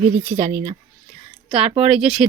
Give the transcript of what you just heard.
বেরিয়েছে জানি না। তারপর এই যে।